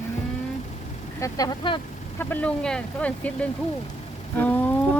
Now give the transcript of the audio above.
แต่ว่าถ้าเป็นลุงเนี่ยก็เป็นซิดเรื่องคู่ อ๋อ